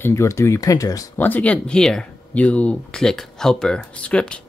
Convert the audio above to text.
in your 3D printers. Once you get here, you click helper script.